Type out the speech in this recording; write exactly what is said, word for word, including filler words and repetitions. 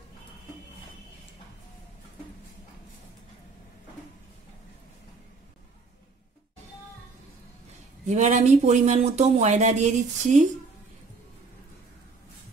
এবার আমি পরিমাণ মতো ময়দা দিয়ে দিচ্ছি।